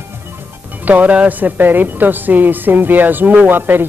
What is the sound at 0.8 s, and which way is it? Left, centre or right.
Speech, right.